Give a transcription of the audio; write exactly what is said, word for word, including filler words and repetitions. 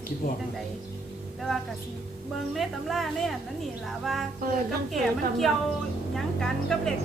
คิดบ่ออก จังใด แต่ว่าก็สิเบิ่งในตำราในอันนั้นนี่ล่ะว่า เปิด กับแก่มันเกี่ยวหยังกันกับเลข